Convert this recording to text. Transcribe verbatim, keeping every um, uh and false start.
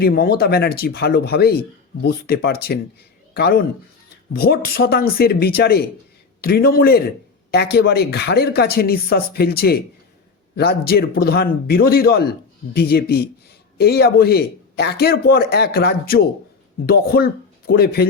মমতা ব্যানার্জি ভালোভাবেই বুঝতে পারছেন, কারণ ভোট শতাংশের বিচারে তৃণমূলের একেবারে ঘাড়ের কাছে নিঃশ্বাস ফেলছে রাজ্যের প্রধান বিরোধী দল বিজেপি। এই আবহে একের পর এক রাজ্য দখল করে ফেল।